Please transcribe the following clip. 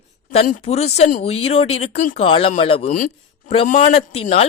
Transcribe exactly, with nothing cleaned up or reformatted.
தன் புருஷன் உயிரோடிருக்கும் காலமளவும் பிரமாணத்தினால்.